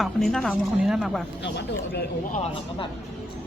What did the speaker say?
คนนี้น่ารักว่ะคนนี้น่ารักว่ะ แต่ว่าโดย overall เราก็แบบ